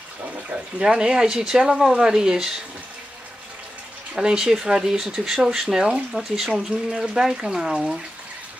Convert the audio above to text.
Ja, nee, hij ziet zelf al waar hij is. Alleen Shifra die is natuurlijk zo snel dat hij soms niet meer bij kan houden.